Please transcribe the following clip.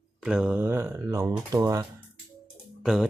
เผลอหลงตัว เผลอ